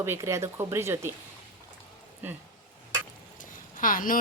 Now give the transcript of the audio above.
ಬೇಕ್ರಿ ಅದು ಕೊಬ್ಬರಿ ಜೊತೆ. ಹಾಂ.